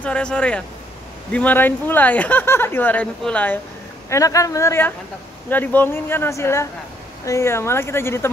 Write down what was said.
Sore-sore ya. Dimarahin pula ya. Dimarahin pula ya. Enak kan bener ya? Mantap. Nggak dibohongin kan hasilnya? Iya, malah kita jadi teman.